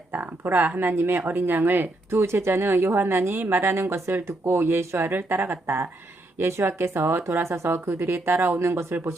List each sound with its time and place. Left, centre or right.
0.1 s speech: right